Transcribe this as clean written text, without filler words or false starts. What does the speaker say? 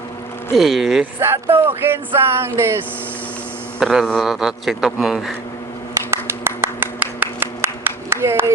เอ๋ ซาโตเคนซังเดส เสียงตบมือ เย้